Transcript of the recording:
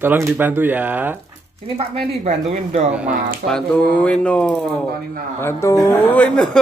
Tolong dibantu ya. Ini Pak Mendi bantuin dong, Mas. Bantuin no. Bantuin no.